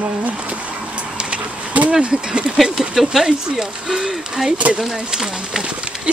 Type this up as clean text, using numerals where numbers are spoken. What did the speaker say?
こんな中に入ってどないしよう。入ってどないしよう。